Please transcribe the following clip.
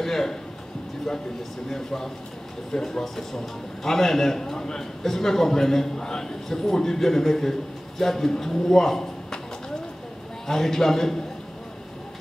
Seigneur, tu vois que le Seigneur va te faire voir ses songes. Amen. Est-ce que vous me comprenez? C'est pour vous dire, bien aimé, que tu as des droits à réclamer.